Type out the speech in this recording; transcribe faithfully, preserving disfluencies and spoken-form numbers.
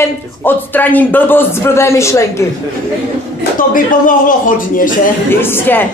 Odstraním blbost z blbé myšlenky. To by pomohlo hodně, že? Jistě.